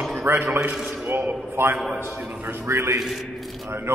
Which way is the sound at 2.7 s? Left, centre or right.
Right.